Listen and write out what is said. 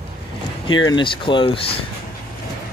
Here in this close.